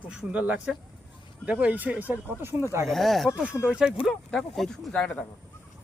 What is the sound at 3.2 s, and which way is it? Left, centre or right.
Speech, centre.